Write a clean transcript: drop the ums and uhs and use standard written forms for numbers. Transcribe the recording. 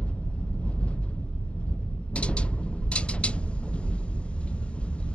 (no speech)